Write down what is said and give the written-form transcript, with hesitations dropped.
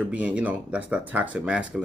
Being, you know, that's that toxic masculine.